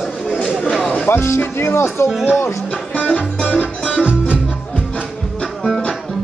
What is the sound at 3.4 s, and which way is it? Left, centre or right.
Music, left.